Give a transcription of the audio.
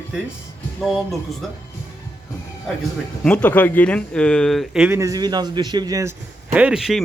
Birlikteyiz. No 19'da. Herkesi bekleriz. Mutlaka gelin, evinizi, villanızı döşeyebileceğiniz her şey.